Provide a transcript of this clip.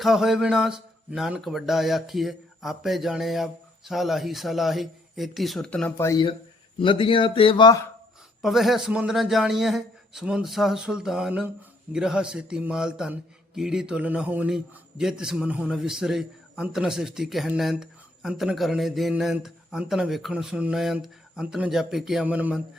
ہوئے وناش۔ نانک وڈا آکھیے آپے جانے آپ۔ سالاہی سلاہی ایتی سرت نہ پائیے۔ ندیاں تے واہ پوہ سمند نہ جانیے، سمند ساہ سلطان۔ گرہ سیتی مال دھن کیڑی تل نہ ہونی، جے تس من ہو نہ وسرے۔ انت نہ صفتی کہن نہ انت، انت نہ کرنے دین نہ انت، انت نہ ویکھن سنن نہ انت، انت نہ جاپے کیا من منت۔